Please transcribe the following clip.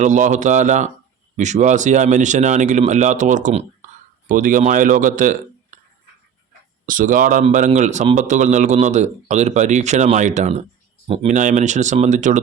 അല്ലാഹു തആല വിശ്വാസിയായ മനുഷ്യനാണെങ്കിലും അല്ലാത്തവർക്കും ഭൗതികമായ ലോകത്ത് സുഖാഡംബരങ്ങൾ, സമ്പത്തുകൾ നൽകുന്നത് അതൊരു പരീക്ഷണമായിട്ടാണ്. മുഅ്മിനായ മനുഷ്യനെ സംബന്ധിച്ചിടത്തോളം.